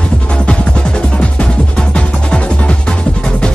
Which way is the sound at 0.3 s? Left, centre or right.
Left.